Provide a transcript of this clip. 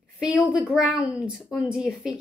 Feel the ground under your feet.